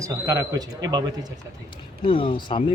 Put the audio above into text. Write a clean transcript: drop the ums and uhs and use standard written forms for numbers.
સહકાર આપ્યો છે એ બાબતે ચર્ચા થઈ. સામે.